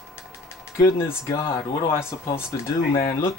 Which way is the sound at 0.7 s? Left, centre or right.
Left.